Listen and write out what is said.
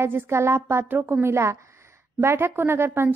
जिसका लाभ पात्रों को मिला। बैठक को नगर पंचायत।